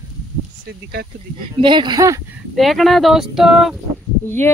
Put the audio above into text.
से दिखा तो। देखना देखना दोस्तों, ये।